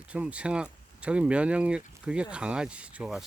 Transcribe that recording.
좀 생각, 저기 면역력 그게 강하지, 좋아서.